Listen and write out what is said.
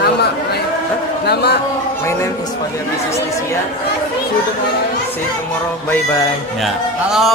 Nama. My name is Fabian Justisia. See you tomorrow. See you tomorrow. Bye bye. Ya. Halo.